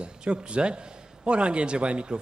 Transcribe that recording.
Çok güzel. Orhan Gencebay mikrofon.